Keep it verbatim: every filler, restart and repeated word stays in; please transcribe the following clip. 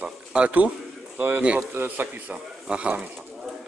Ale tu? To jest Nie. od e, Sakisa. Aha. Samica.